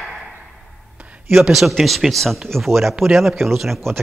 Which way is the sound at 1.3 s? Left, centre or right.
Centre.